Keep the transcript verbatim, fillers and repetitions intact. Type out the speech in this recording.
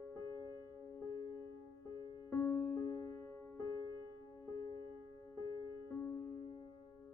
(no speech)